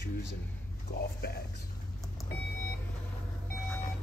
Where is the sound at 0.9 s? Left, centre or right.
Left.